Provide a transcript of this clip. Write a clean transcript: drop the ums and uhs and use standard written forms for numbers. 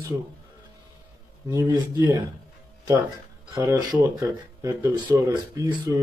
Не везде так хорошо, как это все расписывают.